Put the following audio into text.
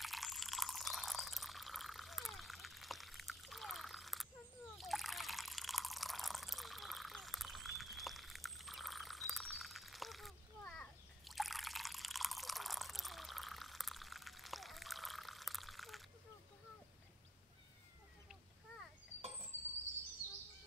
(no speech)